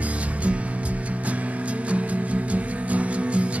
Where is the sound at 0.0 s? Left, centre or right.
Right.